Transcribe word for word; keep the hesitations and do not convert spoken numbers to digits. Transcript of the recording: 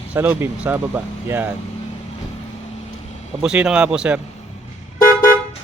Sa low beam, sa baba. Yan. Pabusina nga po, sir.